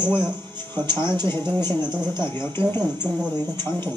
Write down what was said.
佛和禅这些东西呢，都是代表真正的中国的一个传统。